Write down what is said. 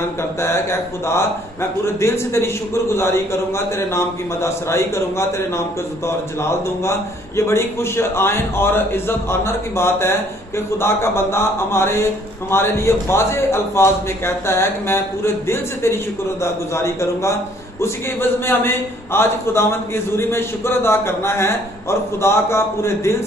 करता है कि खुदा, मैं पूरे दिल से तेरी शुक्रगुजारी करूंगा, तेरे नाम की मदह सराई करूंगा, तेरे नाम को इज़्ज़त और जलाल दूंगा। ये बड़ी खुश आइन और इज्जत ऑनर की बात है कि खुदा का बंदा हमारे लिए वाज़ेह अल्फाज में कहता है कि मैं पूरे दिल से तेरी शुक्रगुजारी करूंगा। उसी के एवज़ में हमें आज खुदावंद की हुज़ूरी में शुक्र अदा करना है और खुदा का पूरे दिल।